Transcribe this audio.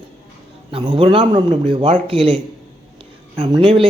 நாம் ஒவ்வொரு நாளும் நம்முடைய வாழ்க்கையிலே நாம் நினைவிலே.